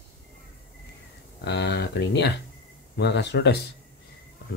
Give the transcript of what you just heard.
Kanini mga kaswertres.